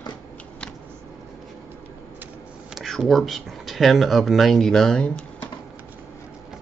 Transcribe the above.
Schwartz, 10 of 99.